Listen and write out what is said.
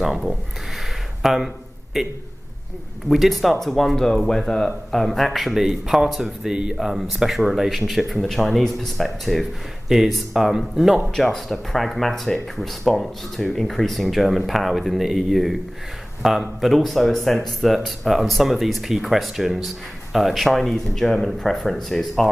Example. We did start to wonder whether actually part of the special relationship from the Chinese perspective is not just a pragmatic response to increasing German power within the EU, but also a sense that on some of these key questions, Chinese and German preferences are